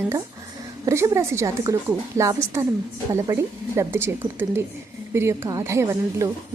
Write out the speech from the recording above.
వృషభ రాశి జాతకులకు లాభస్థానం బలపడి లబ్ధి చేకూరుతుంది. వీరి యొక్క ఆదాయ వనరులు.